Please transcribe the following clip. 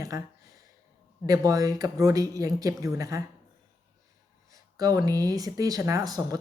นะคะ เดอะบอยกับโรดิยังเจ็บอยู่นะคะ ก็วันนี้ซิตี้ชนะ2